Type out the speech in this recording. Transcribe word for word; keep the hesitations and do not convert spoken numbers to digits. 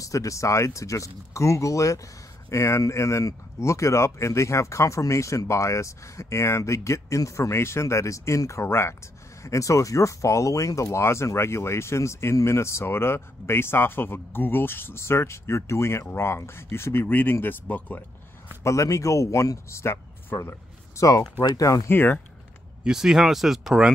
To decide to just Google it and, and then look it up, and they have confirmation bias and they get information that is incorrect. And so if you're following the laws and regulations in Minnesota based off of a Google search, you're doing it wrong. You should be reading this booklet. But let me go one step further. So right down here, you see how it says parentheses?